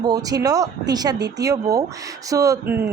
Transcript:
বউ ছিল, তিশা দ্বিতীয় বউ। সো।